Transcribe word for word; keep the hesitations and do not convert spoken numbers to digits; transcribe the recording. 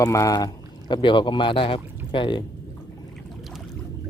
ก็มาแป๊บเดียวเขาก็มาได้ครับใกล้เอง